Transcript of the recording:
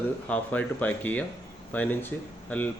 അത് ഹാഫായിട്ട് പാക്ക് ചെയ്യുക. 15 അല്ലെങ്കിൽ.